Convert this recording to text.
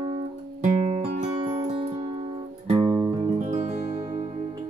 (no speech)